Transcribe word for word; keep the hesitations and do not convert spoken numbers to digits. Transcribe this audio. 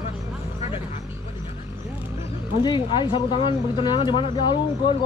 Anjing, aing sarung tangan begitu neangan di mana dialungkeun.